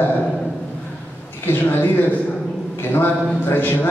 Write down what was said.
Es que es una líder que no ha traicionado.